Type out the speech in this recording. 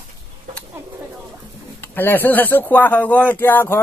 লেচু চেচু খোৱা হৈ গ'ল, এতিয়া ঘৰ।